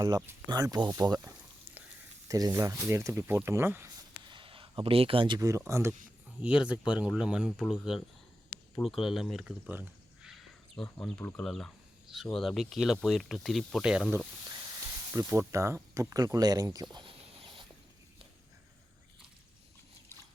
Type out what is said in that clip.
நல்லா நாள் போக போக தெரியுதுங்களா? இதை எடுத்து இப்படி போட்டோம்னா அப்படியே காஞ்சி போயிடும். அந்த ஈரத்துக்கு பாருங்கள், உள்ள மண் புழுக்கள் எல்லாமே இருக்குது பாருங்கள். ஓ, மண் புழுக்கள் எல்லாம். ஸோ அது அப்படியே கீழே போயிட்டு திருப்பி போட்டால் இறந்துடும். இப்படி போட்டால் புட்களுக்குள்ளே இறங்கிக்கும்.